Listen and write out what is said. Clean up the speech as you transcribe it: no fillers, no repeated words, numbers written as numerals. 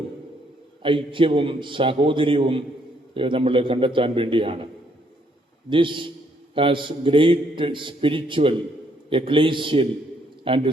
ഐക്യവും സാഹോദര്യവും നമ്മൾ കണ്ടെത്താൻ വേണ്ടിയാണ്. This has great spiritual, ecclesial and